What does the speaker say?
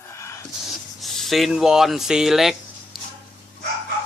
ซินวอนซีเล็ก